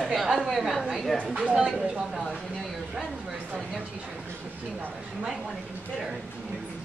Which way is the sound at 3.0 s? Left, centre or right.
Centre.